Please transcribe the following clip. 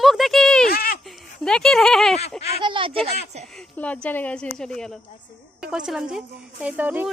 মুখ দেখি দেখি রে, লজ্জা লাগছে, লজ্জা লেগেছে, চলে গেল। করছিলাম যে এই তো।